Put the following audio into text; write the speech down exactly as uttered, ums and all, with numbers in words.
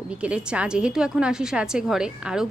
বিকেলের চা যেহেতু এখন আশিস আছে ঘরে, আরও।